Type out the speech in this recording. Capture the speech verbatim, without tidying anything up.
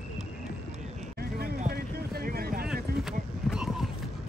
Seventy-two, seventy-two, seventy-two.